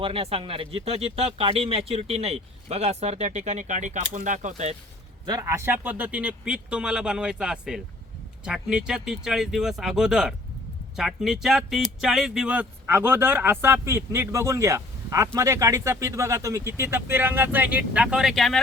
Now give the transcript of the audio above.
फवारण्या सांगणार आहे. जिथं जिथं काडी मॅच्युरिटी नाही, बघा सर त्या ठिकाणी काडी कापून दाखवतायत. जर अशा पद्धतीने पीत तुम्हाला बनवायचं असेल, छाटणीच्या 30-40 दिवस अगोदर, छाटणीच्या 30-40 दिवस अगोदर असा पीत नीट बघून घ्या. आतमध्ये काडीचा पीत बघा तुम्ही किती तपकीर रंगाचा आहे, नीट दाखव रे कॅमेरा.